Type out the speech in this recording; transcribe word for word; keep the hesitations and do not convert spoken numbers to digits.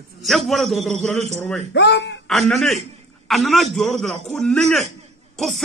Cɛ bɔra dɔgɔtɔrɔso la n'o cɛkɔrɔba ye. A nanen, a nana jɔyɔrɔ dɔ la ko nɛgɛ ko.